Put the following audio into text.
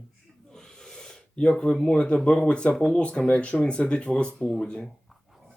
Як ви можете боротися полосками, якщо він сидить в розплоді?